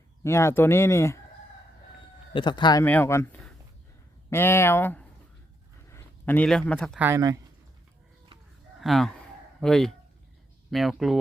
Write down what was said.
เนี่ยตัวนี้นี่ เดี๋ยวทักทายแมวก่อน แมว อันนี้เร็วมาทักทายหน่อย อ้าว เฮ้ย แมวกลัว